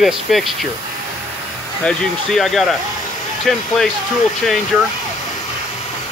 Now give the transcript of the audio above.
This fixture. As you can see, I got a 10-place tool changer.